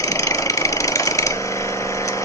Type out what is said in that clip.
(no speech)